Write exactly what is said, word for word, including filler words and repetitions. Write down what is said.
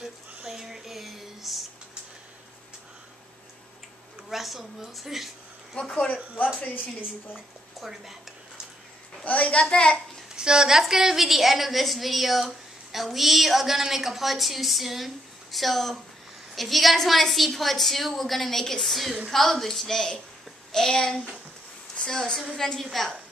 Player is Russell Wilson. What quarter? What position does he play? Quarterback. Well, you got that. So that's gonna be the end of this video, and we are gonna make a part two soon. So if you guys wanna see part two, we're gonna make it soon, probably today. And so Super Fans Keep out.